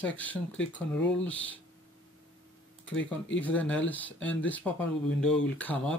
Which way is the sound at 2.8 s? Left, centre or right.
Left.